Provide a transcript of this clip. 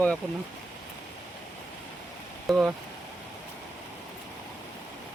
बघा पूर्ण बघा.